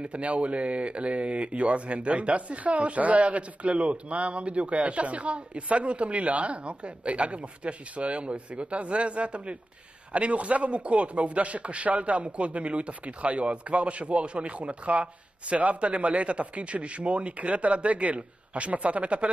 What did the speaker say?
נתניהו ליועז הנדל. הייתה שיחה או שזה היה רצף קללות? מה בדיוק היה שם? הייתה שיחה, השגנו את המלילה. אוקיי. אגב, מפתיע שישראל היום לא השיג אותה, זה התמליל. אני מאוכזב עמוקות מהעובדה שכשלת עמוקות במילוי תפקידך, יועז. כבר בשבוע הראשון לכהונתך סירבת למלא את התפקיד שלשמו נקראת לדגל. השמצת המטפלת.